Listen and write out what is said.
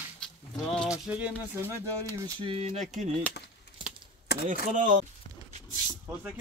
عاشقی مثل من داری بشی نکنی. ای خدا.